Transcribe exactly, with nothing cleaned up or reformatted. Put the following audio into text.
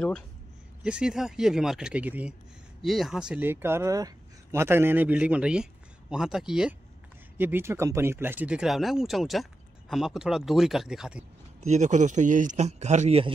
Road ये सीधा ये भी मार्केट के गिरी है। ये यहाँ से लेकर वहाँ तक नई नई बिल्डिंग बन रही है, वहाँ तक ये ये बीच में कंपनी प्लास्टिक दिख रहा है ना ऊंचा ऊंचा, हम आपको थोड़ा दूरी करके दिखाते हैं। तो ये देखो दोस्तों, ये इतना घर ये है।